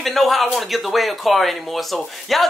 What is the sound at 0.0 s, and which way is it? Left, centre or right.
Speech, centre.